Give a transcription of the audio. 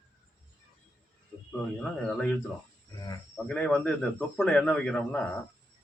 தொப்புல வைக்கணும், நல்லா இழுத்துரும். மக்களே வந்து இந்த தொப்புல எண்ணெய் வைக்கிறோம்னா.